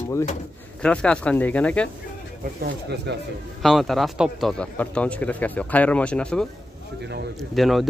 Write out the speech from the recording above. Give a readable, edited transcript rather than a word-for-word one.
Bo'ldi. Kraskasi qanday ekan, aka? Bir tomchi kraskasi yo'q. Hamma taraf top toza, bir tomchi kraskasi yo'q. Qayerda mashinasi bu? Shu Denovniki. Denovda.